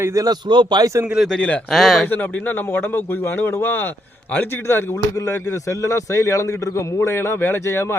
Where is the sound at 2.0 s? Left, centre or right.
Left.